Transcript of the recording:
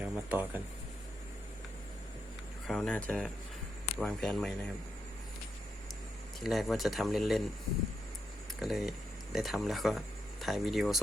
ดี๋ยวมาต่อกัน คราวหน้าจะ วางแผนใหม่นะครับ ที่แรกว่าจะทำเล่นๆ ก็เลยได้ทำแล้วก็ถ่ายวิดีโอ